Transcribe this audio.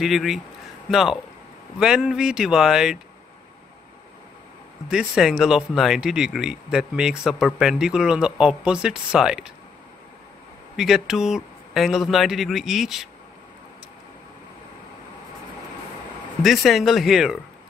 Degree. Now, when we divide this angle of 90 degree that makes a perpendicular on the opposite side, we get two angles of 90 degree each. This angle here